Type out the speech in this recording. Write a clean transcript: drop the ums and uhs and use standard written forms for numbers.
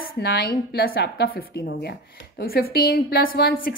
9 plus आपका 15 हो गया, तो 15 प्लस 1 16।